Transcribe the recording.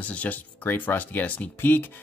This is just great for us to get a sneak peek.